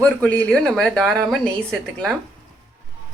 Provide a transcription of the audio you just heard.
ஒவ்வொரு குழியிலையும் நம்ம தாராளமாக நெய் சேர்த்துக்கலாம்.